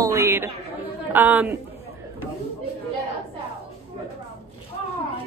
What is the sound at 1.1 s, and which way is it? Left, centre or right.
Speech, centre.